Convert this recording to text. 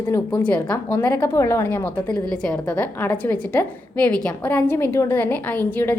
ഉപ്പും ചേർക്കാം. 1.5 കപ്പ് വെള്ളമാണ് ഞാൻ മൊത്തത്തിൽ ഇതിൽ ചേർത്തത്. അടച്ചു വെച്ചിട്ട് വേവിക്കാം. ഒരു 5 മിനിറ്റ് കൊണ്ട് തന്നെ ആ ഇഞ്ചിയുടെ